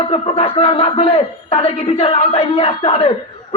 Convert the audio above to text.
প্রকাশ করার মাধ্যমে তাদেরকে বিচারের আওতায় নিয়ে আসতে হবে।